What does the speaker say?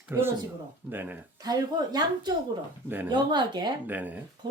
이런 식으로 네네. 달고 양쪽으로 네네. 영하게. 네네.